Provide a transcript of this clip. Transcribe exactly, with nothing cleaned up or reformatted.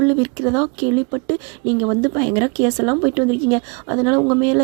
விற்கிறதா கேள்விப்பட்டு நீங்கள் வந்து பயங்கர கேஸெல்லாம் போயிட்டு வந்திருக்கீங்க. அதனால உங்கள் மேலே.